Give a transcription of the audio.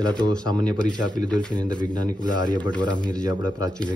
પહેલાં તો સામાન્ય પરિચય આપી લીધો છે. એની અંદર વૈજ્ઞાનિક બધા આર્યભટ્ટ, વરાહમિહિર જે આપણા પ્રાચીન.